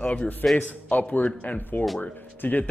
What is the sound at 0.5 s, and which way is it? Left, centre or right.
Speech, left.